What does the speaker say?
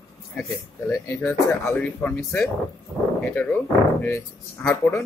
ওকে, তাহলে এটা হচ্ছে আলুরিফর্মিসের হেটারোরেজিস। হারপোডন।